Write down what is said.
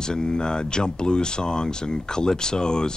And jump blues songs and calypsos.